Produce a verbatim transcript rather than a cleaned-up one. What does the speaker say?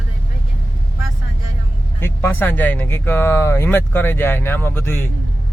પાછા જાય અમુક. કીક પાછા જાય ને કીક હિંમત કરે જાય ને આમાં બધું.